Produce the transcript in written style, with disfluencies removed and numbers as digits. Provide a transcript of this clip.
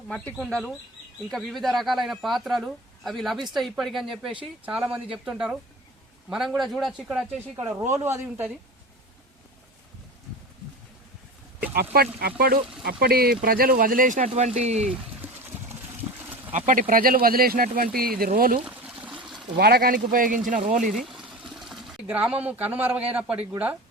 మట్టి కుండలు ఇంకా వివిధ రకాలైన పాత్రలు అవి లభిస్తాయి ఇప్పటికని చెప్పేసి చాలా మంది చెప్తుంటారు. మనం కూడా చూడొచ్చు. ఇక్కడ వచ్చేసి ఇక్కడ రోలు అది ఉంటుంది. అప్పటి ప్రజలు వదిలేసినటువంటి ఇది రోలు, వాడకానికి ఉపయోగించిన రోలు ఇది. గ్రామము కనుమరుగైనప్పటికి కూడా.